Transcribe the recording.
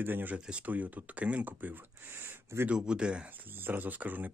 День вже тестую, тут камін купив. Відео буде, зразу скажу, не.